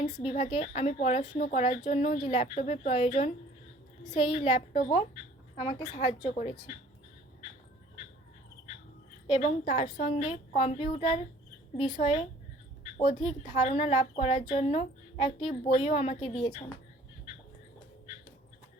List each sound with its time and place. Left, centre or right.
0.0 s a woman's voice: left
9.2 s a woman's voice: left